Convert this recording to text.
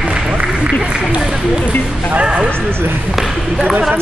What? I was listening. Did you by chance?